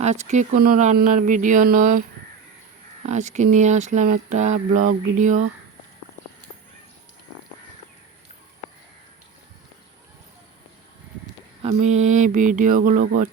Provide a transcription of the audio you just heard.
আজকে কোনো রান্নার ভিডিও নয়, আজকে নিয়ে আসলাম একটা ব্লগ ভিডিও। আমি এই ভিডিওগুলো।